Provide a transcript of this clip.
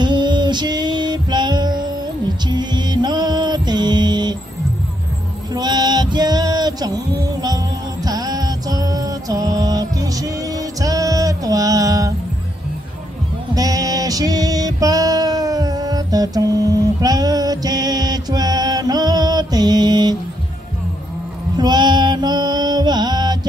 Xib plaws nim tsis hnov tes hluas thiab tsoom laus tham txog txoj kev sib txhawb tuaj nqe sib pab tawm rooj plaws ces tsuas hnov tes hluas no vaj.